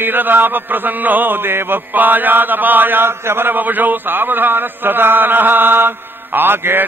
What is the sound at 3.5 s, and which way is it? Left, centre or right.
Mantra, right.